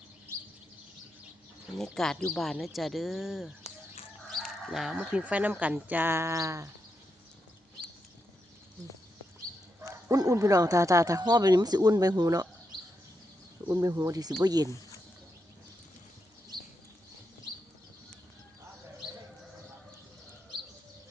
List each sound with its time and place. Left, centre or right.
1.7 s speech: centre; by 6.7 s right
10.2 s speech: right
13.8 s speech: right